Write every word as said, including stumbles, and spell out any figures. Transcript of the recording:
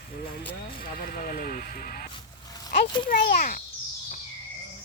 বললো আমরা রাবার বাগানে গেছি।